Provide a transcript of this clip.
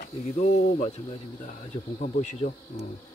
여기도 마찬가지입니다. 저 봉판 보이시죠?